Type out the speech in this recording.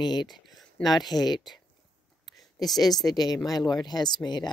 Need, not hate. This is the day my Lord has made.